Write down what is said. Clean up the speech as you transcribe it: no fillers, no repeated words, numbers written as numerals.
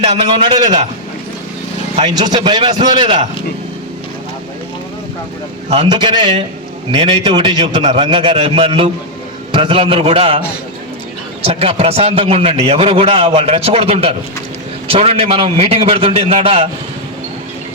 అందంగా ఉన్నాడా లేదా? ఆయన చూస్తే భయం వేస్తుందా లేదా? అందుకనే నేనైతే ఒకటే చెప్తున్నా, రంగా గారి అభిమానులు ప్రజలందరూ కూడా చక్కగా ప్రశాంతంగా ఉండండి. ఎవరు కూడా వాళ్ళు రెచ్చగొడుతుంటారు. చూడండి, మనం మీటింగ్ పెడుతుంటే ఇందాక.